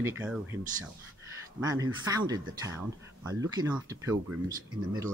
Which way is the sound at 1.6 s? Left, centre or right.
Centre.